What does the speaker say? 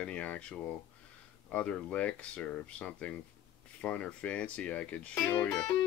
Any actual other licks or something fun or fancy I could show you.